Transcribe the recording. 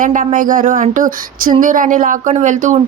అమ్మాయి గారు అంటూ సింధూరాన్ని లాక్కొని వెళ్తూ.